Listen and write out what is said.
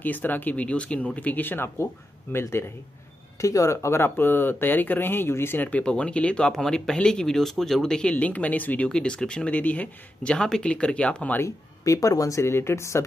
कि इस तरह की वीडियोस की नोटिफिकेशन आपको मिलते रहे। ठीक है, और अगर आप तैयारी कर रहे हैं UGC net paper 1 के लिए तो आप हमारी पहले की वीडियोस को जरूर देखिए। लिंक मैंने इस वीडियो की डिस्क्रिप्शन में दे दी है, जहां पे क्लिक करके आप हमारी पेपर 1 से रिलेटेड सभी।